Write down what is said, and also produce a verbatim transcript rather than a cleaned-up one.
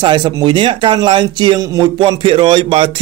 សែសិបមួយនាក់ កើនឡើងជាងមួយពាន់ភាគរយបើ